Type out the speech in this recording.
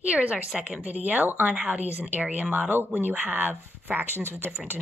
Here is our second video on how to use an area model when you have fractions with different